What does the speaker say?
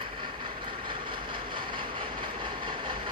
(no speech)